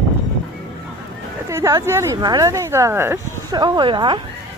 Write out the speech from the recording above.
这条街里面的那个售货员。